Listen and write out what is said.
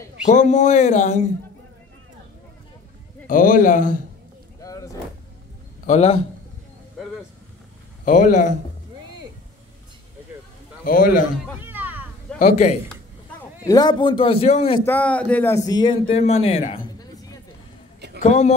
¿Cómo eran? Hola. Hola. Hola. Hola. Ok. La puntuación está de la siguiente manera. ¿Cómo?